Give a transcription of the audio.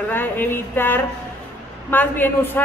¿Verdad? Evitar, más bien usar.